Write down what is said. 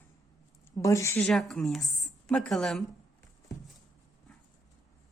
Barışacak mıyız? Bakalım.